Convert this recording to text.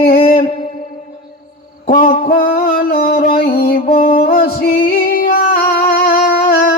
কখন রইব।